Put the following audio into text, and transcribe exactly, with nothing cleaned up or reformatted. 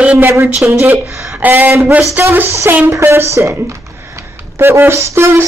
Never change it. And we're still the same person. But we're still the